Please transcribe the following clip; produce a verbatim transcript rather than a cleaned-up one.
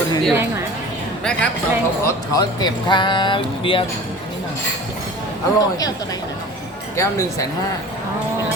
แรงนะ แม่ครับขอขอขอเก็บค่าเบียร์นี่หน่อยอร่อย แก้วตัวไหนนะ แก้วหนึ่งแสนห้า อ๋อ